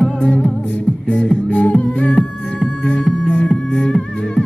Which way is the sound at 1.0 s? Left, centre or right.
Left.